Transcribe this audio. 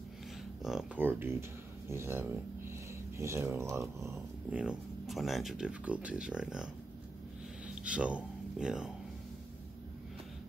Poor dude. He's having a lot of financial difficulties right now. So, you know.